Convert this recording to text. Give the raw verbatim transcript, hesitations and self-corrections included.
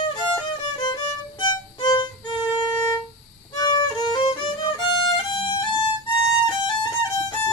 (no speech)